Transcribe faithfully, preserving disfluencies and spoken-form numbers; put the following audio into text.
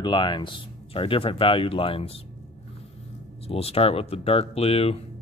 Lines, sorry, different valued lines. So we'll start with the dark blue.